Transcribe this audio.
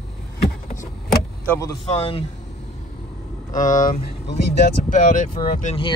Double the fun. I believe that's about it for up in here.